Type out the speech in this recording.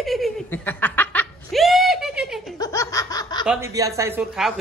ตอนอีเบียร์ใส่ชุดขาวข